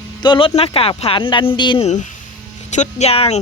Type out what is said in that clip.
ตัวรถหน้ากากผานดันดิน ชุดยาง